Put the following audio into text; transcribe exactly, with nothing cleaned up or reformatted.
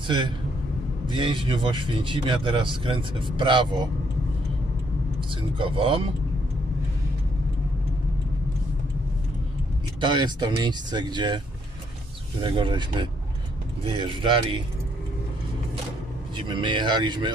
Więźniów Oświęcimia, teraz skręcę w prawo w Cynkową. I to jest to miejsce, gdzie, z którego żeśmy wyjeżdżali. Widzimy, my jechaliśmy.